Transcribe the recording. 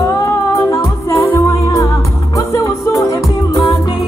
Na wo sɛ ne wan a, wo se wo so ebi mma de.